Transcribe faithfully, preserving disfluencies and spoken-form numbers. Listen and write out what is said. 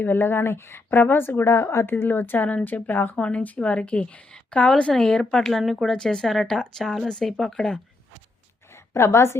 వెళ్ళగానే ప్రభాస్ కూడా అతిథులు వచ్చారని చెప్పి ఆహ్వానించి వారికి కావలసిన ఏర్పాట్లన్నీ కూడా చేశారట. చాలాసేపు అక్కడ ప్రభాస్.